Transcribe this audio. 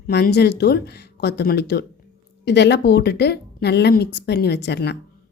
மஞ்சள் தூள், கொத்தமல்லி தூள் இதெல்லாம் போட்டுட்டு நல்லா மிக்ஸ் பண்ணி வச்சிடலாம்.